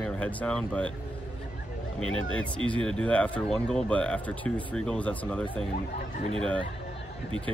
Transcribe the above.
Our heads down, but I mean, it's easy to do that after one goal, but after 2 or 3 goals, that's another thing. We need to be